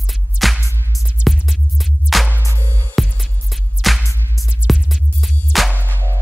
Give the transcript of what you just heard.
(no speech)